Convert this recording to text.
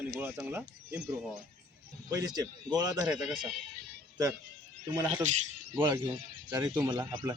आणि गोळा चांगला इम्प्रूव्ह व्हावा. पहिली स्टेप, गोळा धरायचा कसा? तर तुम्हाला हातात गोळा घेऊन डायरेक्ट तुम्हाला आपला.